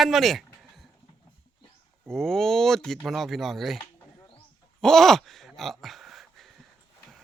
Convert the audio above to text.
นมานี่ โอ้ติดมาเนาะพี่น้องเลย โอ้เอา